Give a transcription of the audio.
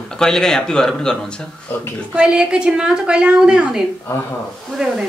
कहिलेकाहीँ ह्याप्पी भएर पनि गर्नुहुन्छ। ओके। कहिले एकैछिनमा आउँछ, कहिले आउँदै आउँदैन, हुँदै हुँदैन।